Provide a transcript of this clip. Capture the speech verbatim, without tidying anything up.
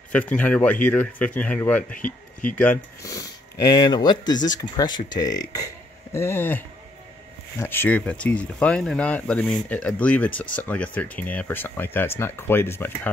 fifteen hundred watt heater, fifteen hundred watt heat, heat gun. And what does this compressor take? Eh, not sure if that's easy to find or not, but I mean, I believe it's something like a thirteen amp or something like that. It's not quite as much power.